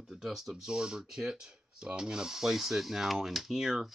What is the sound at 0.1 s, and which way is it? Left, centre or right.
Speech, centre.